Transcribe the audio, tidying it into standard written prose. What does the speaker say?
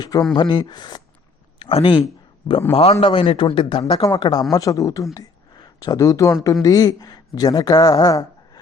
విశ్వంభని అని బ్రహ్మాండమైనటువంటి దండకం అక్కడ అమ్మ చదువుతుంది. చదువుతూ అంటుంది, జనక,